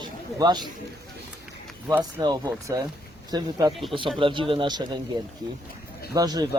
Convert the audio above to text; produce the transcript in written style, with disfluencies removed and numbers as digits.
Własne owoce. W tym wypadku to są prawdziwe nasze węgierki. Warzywa.